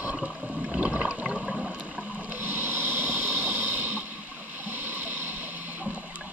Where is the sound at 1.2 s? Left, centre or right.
Right.